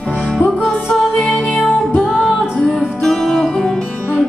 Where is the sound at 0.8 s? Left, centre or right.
Centre.